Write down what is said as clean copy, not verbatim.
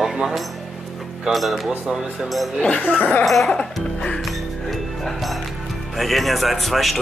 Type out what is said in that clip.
Aufmachen. Kann man deine Brust noch ein bisschen mehr sehen? Wir gehen ja seit 2 Stunden.